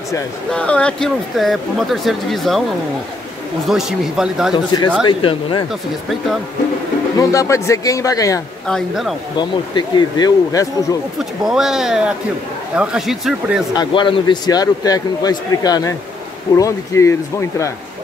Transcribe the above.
Você acha? Não, é aquilo, é por uma terceira divisão, os dois times, rivalidade da Estão se cidade, respeitando, né? Estão se respeitando. Não dá para dizer quem vai ganhar. Ainda não. Vamos ter que ver o resto do jogo. O futebol é aquilo, é uma caixinha de surpresa. Agora no vestiário o técnico vai explicar, né? Por onde que eles vão entrar.